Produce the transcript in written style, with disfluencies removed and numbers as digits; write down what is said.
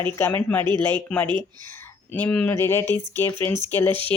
Comment ಮಾಡಿ, like ಮಾಡಿ, ನಿಮ್ಮ ರಿಲೇಟಿವ್ಸ್ಗೆ, ಫ್ರೆಂಡ್ಸ್ಗೆಲ್ಲ ಶೇರ್.